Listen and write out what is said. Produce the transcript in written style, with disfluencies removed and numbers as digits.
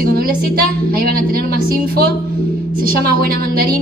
Con doble Z, ahí van a tener más info. Se llama Buena Mandarina.